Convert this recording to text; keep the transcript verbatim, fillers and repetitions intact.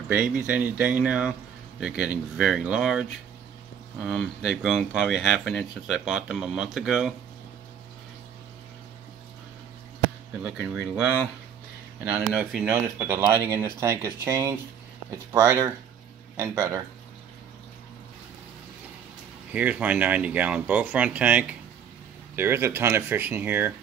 Babies any day now. They're getting very large. Um, they've grown probably half an inch since I bought them a month ago. They're looking really well. And I don't know if you noticed, but the lighting in this tank has changed. It's brighter and better. Here's my ninety gallon bowfront tank. There is a ton of fish in here.